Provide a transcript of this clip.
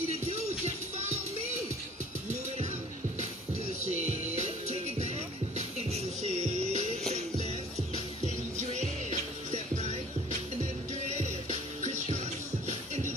To do, just follow me. Move it out, do the shit. Take it back and do the shit. Step left, then drift. Step right, and then drift. Crisscross and do.